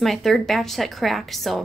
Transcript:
My third batch that cracked, so